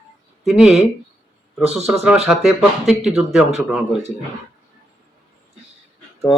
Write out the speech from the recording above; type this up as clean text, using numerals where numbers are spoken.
তিনি রাসূল সাল্লাল্লাহু আলাইহি ওয়াসাল্লামের সাথে প্রত্যেকটি যুদ্ধে অংশগ্রহণ করেছিলেন। তো